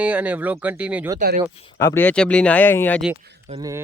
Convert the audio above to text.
અને vlog continue જોતા રહ્યો. આપણી એચએફ લઈને આવ્યા અહીં આજે અને.